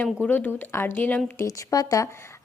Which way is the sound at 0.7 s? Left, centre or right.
Left.